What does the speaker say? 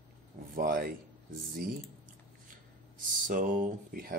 Y, Z. So we have